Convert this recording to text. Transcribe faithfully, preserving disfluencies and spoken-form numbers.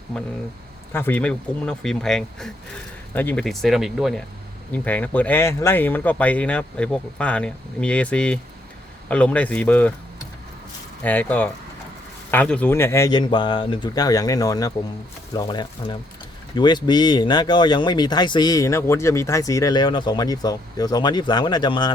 มันถ้าฟิล์มไม่คุ้มนะฟิล์มแพง นะยิ่งไปติดเซรามิกด้วยเนี่ย ยิ่งแพงนะ เปิดแอร์ไล่มันก็ไปเองนะครับไอ้พวกฝ้าเนี่ยมี AC พัดลมได้สี่เบอร์ แอร์ก็ สามจุดศูนย์ เนี่ยแอร์เย็นกว่า หนึ่งจุดเก้า อย่างแน่นอนนะ ผมลองมาแล้วนะครับ USB นะก็ยังไม่มี Type C นะควรที่จะมี Type C ได้แล้วนะ สองพันยี่สิบสอง เดี๋ยว สองพันยี่สิบสาม ก็น่าจะมา